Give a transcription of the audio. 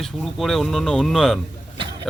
শুরু করে অন্যান্য উন্নয়ন।